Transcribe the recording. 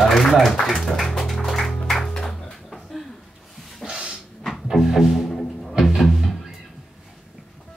Nice picture.